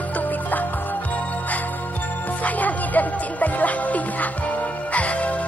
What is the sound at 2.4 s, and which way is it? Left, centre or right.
Music, left.